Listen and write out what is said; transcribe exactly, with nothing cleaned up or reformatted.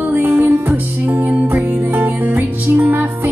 Pulling and pushing and breathing and reaching my fingers.